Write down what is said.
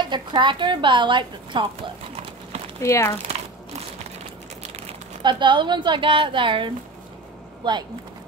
The cracker, but I like the chocolate. Yeah. But the other ones I got that are like